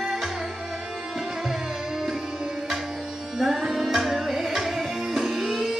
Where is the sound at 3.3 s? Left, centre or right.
Centre.